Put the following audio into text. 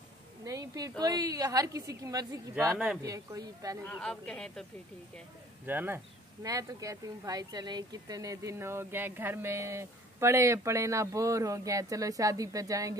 नहीं, फिर कोई हर किसी की मर्जी की बात होती है, कोई पहले। हाँ, अब कहें तो फिर ठीक है। जाना है? मैं तो कहती हूँ भाई चले, कितने दिन हो गए घर में पड़े पड़े ना बोर हो गया, चलो शादी पे जाएंगे।